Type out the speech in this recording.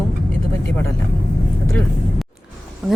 ഇത് പറ്റിയ പടമല്ല, അത്രയേ ഉള്ളൂ. അങ്ങനെ.